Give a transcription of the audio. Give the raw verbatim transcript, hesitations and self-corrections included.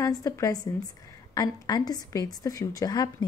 The present and anticipates the future happening.